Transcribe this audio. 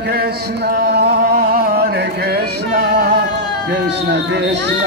Krishna, Hare Krishna, Krishna Krishna.